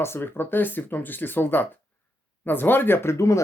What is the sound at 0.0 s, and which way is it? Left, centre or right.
Speech, left.